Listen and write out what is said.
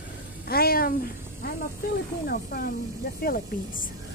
I'm a Filipino from the Philippines.